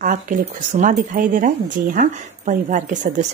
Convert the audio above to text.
आपके लिए खुशनुमा दिखाई दे रहा है। जी हाँ, परिवार के सदस्य।